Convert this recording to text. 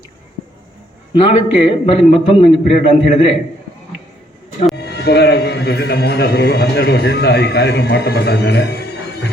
ನಾವಿದಕ್ಕೆ ಬರಲಿ ಮತ್ತೊಂದು ನನಗೆ ಪ್ರೇರಣೆ ಅಂತ ಹೇಳಿದರೆ, ಉಪಕಾರ ಆಗುವಂಥದ್ರಿಂದ ಮೋಹನ್ ದಾಸರವರು 12 ವರ್ಷದಿಂದ ಈ ಕಾರ್ಯಕ್ರಮ ಮಾಡ್ತಾ ಬರ್ತಾ ಇದ್ದಾರೆ.